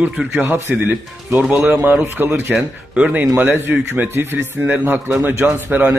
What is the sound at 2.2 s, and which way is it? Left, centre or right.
Speech, right.